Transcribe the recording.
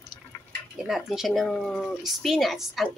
Lagyan natin siya ng spinach. Ang